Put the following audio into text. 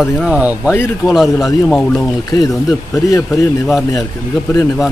பார்த்தீங்கன்னா வயிறு கோளாறுகள் அதிகமாக உள்ளவங்களுக்கு இது வந்து பெரிய பெரிய நிவாரணியாக இருக்குது, மிகப்பெரிய நிவாரணம்.